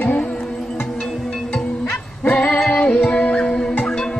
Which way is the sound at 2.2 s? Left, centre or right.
Left.